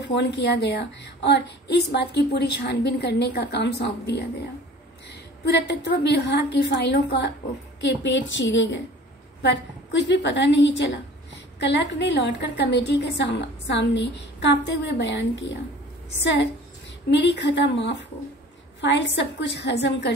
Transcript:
Phone किया गया और इस बात की पूरी छानबीन करने का काम सौंप दिया गया। पुरातत्व विभाग की फाइलों के पेट चीरे गए, पर कुछ भी पता नहीं चला। क्लर्क ने लौटकर कमेटी के सामने कांपते हुए बयान किया, सर मेरी खता माफ हो, फाइल सब कुछ हजम कर।